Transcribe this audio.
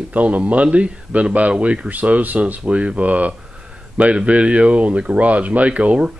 On a Monday. Been about a week or so since we've made a video on the garage makeover.